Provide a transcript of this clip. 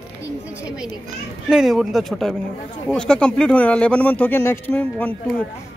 3 से 6 महीने का। नहीं, वो उतना छोटा भी नहीं, वो उसका कंप्लीट होने वाला 11 मंथ हो गया। नेक्स्ट में 1 2।